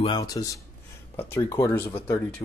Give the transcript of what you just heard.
Ounces, about 3/4 of a 32